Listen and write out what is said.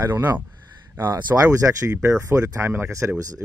I don't know. So I was actually barefoot at the time, and like I said, it was